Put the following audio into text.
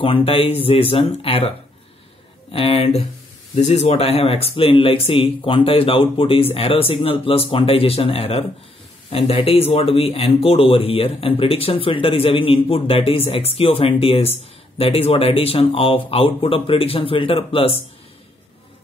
Quantization error. And this is what I have explained, like see, quantized output is error signal plus quantization error, and that is what we encode over here. And prediction filter is having input, that is XQ of NTS, that is what addition of output of prediction filter plus